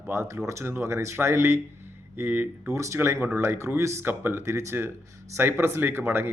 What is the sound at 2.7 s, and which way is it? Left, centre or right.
Speech, right.